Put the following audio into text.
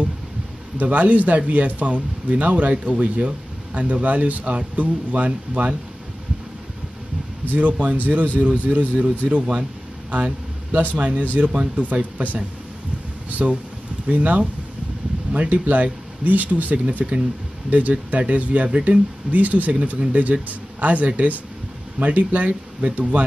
The values that we have found, we now write over here, and the values are 2, 1, 1, 0.000001 and plus minus 0.25%. So we now multiply these two significant digits, that is, we have written these two significant digits as it is, multiplied with 1.